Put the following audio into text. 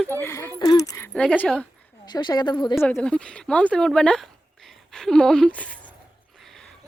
দেখেছো সর্ষে খেতে ভূতের ছবি তুললাম। মমস, তুমি উঠবে না? মমস।